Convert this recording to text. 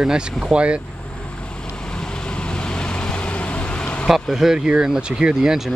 Nice and quiet. Pop the hood here and let you hear the engine.